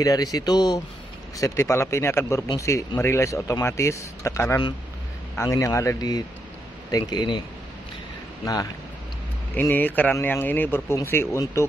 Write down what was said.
Dari situ safety valve ini akan berfungsi merilis otomatis tekanan angin yang ada di tangki ini. Nah, ini keran yang ini berfungsi untuk